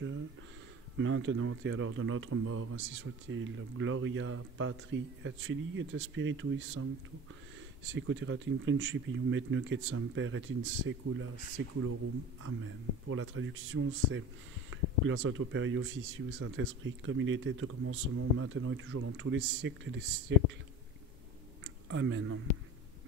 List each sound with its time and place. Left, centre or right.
0.9 s speech: right
21.8 s speech: right